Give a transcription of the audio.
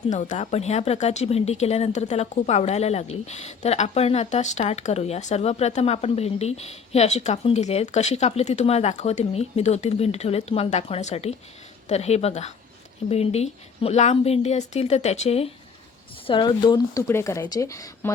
नव्हता, पण ह्या प्रकारची भेंडी केल्यानंतर त्याला खूप आवडायला लागली. तर आपण आता स्टार्ट करूया. सर्वप्रथम आपण भेंडी ही अशी कापून घेतली आहेत. कशी कापली ती तुम्हाला दाखवते मी. मी 2-3 भेंडी ठेवले तुम्हाला दाखवण्यासाठी. तर हे बघा, भेंडी लांब भेंडी असतील तर त्याचे सरळ 2 तुकडे करायचे.